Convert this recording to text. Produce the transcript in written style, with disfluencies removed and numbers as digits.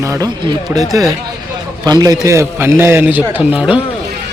ఇప్పుడైతే పండ్లు అయితే పన్నాయని చెప్తున్నాడు.